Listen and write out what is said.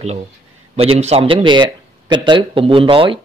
គីឡូ។ បើយើងផ្សំអញ្ចឹងវាគិតទៅ900។